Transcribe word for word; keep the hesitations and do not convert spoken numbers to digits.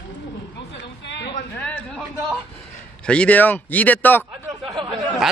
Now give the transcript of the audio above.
너무 세, 너무 세. 네, 죄송합니다. 자, 이 대 영, 이 대 떡. 안 들었어요, 안 들었어요.